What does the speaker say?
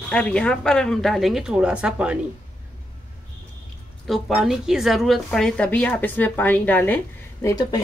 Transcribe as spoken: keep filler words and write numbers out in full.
अब यहाँ पर हम डालेंगे थोड़ा सा पानी। तो पानी की ज़रूरत पड़े तभी आप इसमें पानी डालें, नहीं तो पहले।